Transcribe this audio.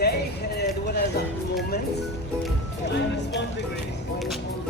The weather is at the moment -1 degree.